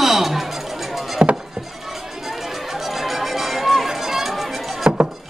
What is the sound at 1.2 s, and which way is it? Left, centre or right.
Rowboat, right.